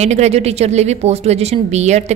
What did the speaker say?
Graduate teacher لئی وی post graduation B add تے۔